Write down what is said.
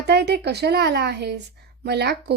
आता इथे कशाला आला आहेस? मला.